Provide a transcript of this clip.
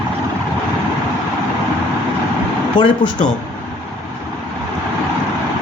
পরের প্রশ্ন।